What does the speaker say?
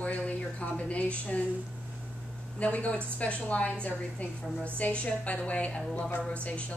Oily, your combination. And then we go into special lines, everything from rosacea. By the way, I love our rosacea.